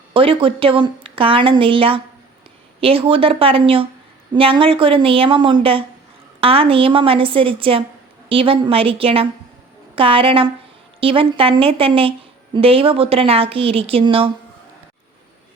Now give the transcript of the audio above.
ഒരു കുറ്റവും കാണുന്നില്ല. യഹൂദർ പറഞ്ഞു, ഞങ്ങൾക്കൊരു നിയമമുണ്ട്. ആ നിയമമനുസരിച്ച് ഇവൻ മരിക്കണം. കാരണം ഇവൻ തന്നെ തന്നെ ദൈവപുത്രനാക്കിയിരിക്കുന്നു.